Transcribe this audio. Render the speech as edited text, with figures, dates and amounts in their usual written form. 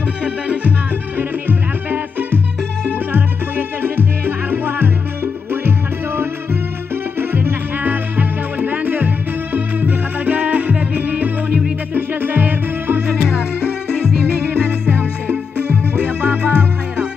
شابة نجمة صغيرة من العباس، مشاركة خويا تاج الدين عرب وهران وري خلدون النحال حكا والباندر، في خاطر كاع حبابي اللي يبغوني وليدات الجزائر en général، les immigrés ما ننساهمش، خويا بابا وخيرة.